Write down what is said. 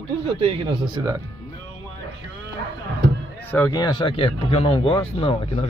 Tudo que eu tenho aqui nessa cidade. Se alguém achar que é porque eu não gosto, não. Aqui na